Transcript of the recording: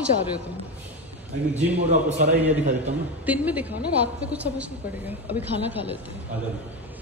जा रहे हो तुम? जिम और आपको सारा एरिया दिखा देता हूँ। दिन में दिखाओ ना, रात में कुछ समझ नहीं पड़ेगा। अभी खाना खा लेते हैं। आ जाओ।